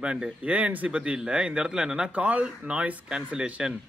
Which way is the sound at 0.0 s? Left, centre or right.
Right.